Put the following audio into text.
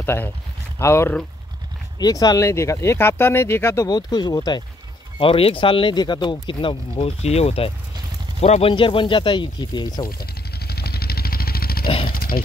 है। और एक साल नहीं देखा, एक हफ्ता नहीं देखा तो बहुत कुछ होता है, और एक साल नहीं देखा तो कितना बहुत ये होता है, पूरा बंजर बन जाता है ये खेती, ऐसा होता है।